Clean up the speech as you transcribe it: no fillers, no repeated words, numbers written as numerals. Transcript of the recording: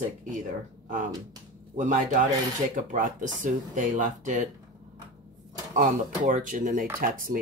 Sick either. When my daughter and Jacob brought the soup, they left it on the porch, and then they text me.